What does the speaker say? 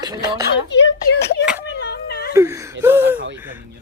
ไม่ร้องนะ คิ้วคิ้วคิ้วไม่ร้องนะ เห็นโทรศัพท์เขาอีกเครื่องนึงอยู่